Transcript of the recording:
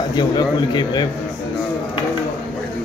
ديالك واللي كيبغيو.